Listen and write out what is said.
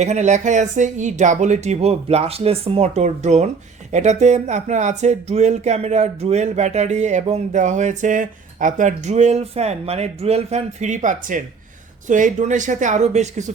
এখানে লেখাই আছে E88 Evo brushless motor drone. এটাতে আপনার আছে dual camera, dual battery এবং দেওয়া হয়েছে আপনার ডুয়েল ফ্যান, মানে dual fan free পাচ্ছেন। সো এই ড্রোনের সাথে আরও বেশ কিছু